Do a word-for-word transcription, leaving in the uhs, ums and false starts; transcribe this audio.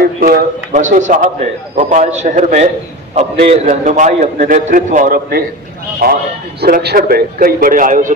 मसूद साहब ने भोपाल शहर में अपने रहनुमाई, अपने नेतृत्व और अपने संरक्षण में कई बड़े आयोजन।